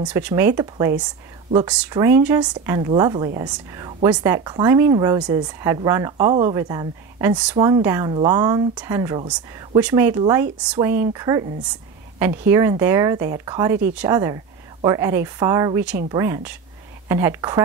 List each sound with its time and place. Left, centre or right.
0.0 s speech: centre